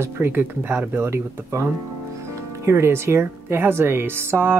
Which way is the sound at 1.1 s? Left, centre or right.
Right.